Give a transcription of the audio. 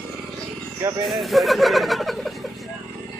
क्या पहना है?